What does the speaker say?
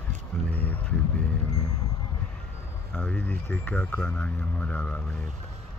Lijepi bili. A vidite kakva nam je Morava lijepa.